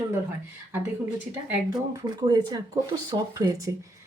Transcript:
সুন্দর হয়। আর দেখুন লুচিটা একদম ফুলকো হয়েছে আর কত সফট হয়েছে।